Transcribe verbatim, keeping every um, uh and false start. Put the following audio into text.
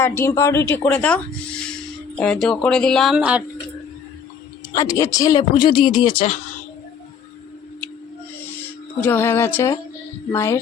ডিম পাউরুটি করে দাও, এবার করে দিলাম। আর আজকে ছেলে পুজো দিয়ে দিয়েছে, পুজো হয়ে গেছে মায়ের।